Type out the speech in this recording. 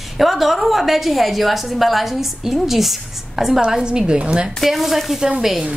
Eu adoro a Bed Head, eu acho as embalagens lindíssimas. As embalagens me ganham, né? Temos aqui também